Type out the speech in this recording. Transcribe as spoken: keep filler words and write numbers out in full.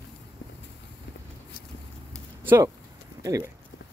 So, anyway.